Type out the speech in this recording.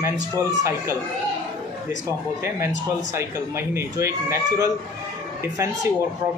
menstrual cycle, जिसको हम बोलते हैं मेंस्ट्रुअल साइकिल, महीने, जो एक नेचुरल डिफेंसिव और